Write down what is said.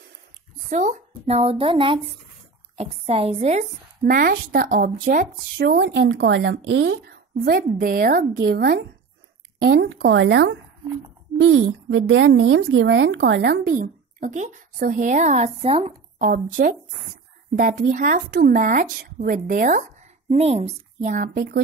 So now the next exercise is match the objects shown in column A with their given in column B, with their names given in column B. Okay, so here are some objects that we have to match with their names. यहाँ पे कुछ